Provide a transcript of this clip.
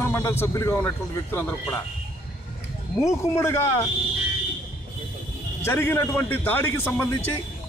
మండలి సభ్యులుగా ఉన్నటువంటి వ్యక్తులందరూ కూడా మూకుమ్మడిగా జరిగినటువంటి దాడికి సంబంధించి.